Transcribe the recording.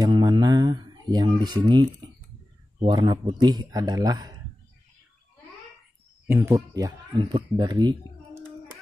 Yang mana yang di sini warna putih adalah input ya, input dari.